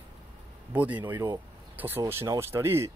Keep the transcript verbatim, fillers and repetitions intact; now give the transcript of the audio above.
ボディの色を塗装し直したり。